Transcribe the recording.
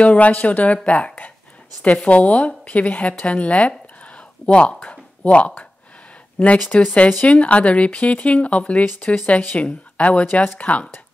Your right shoulder back. Step forward, pivot half turn left, walk, walk. Next two sections are the repeating of these two sections. I will just count.